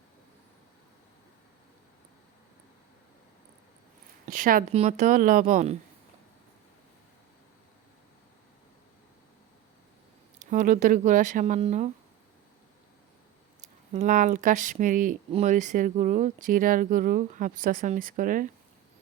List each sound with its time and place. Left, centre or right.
4.3 s speech: right
10.4 s speech: right
13.9 s speech: right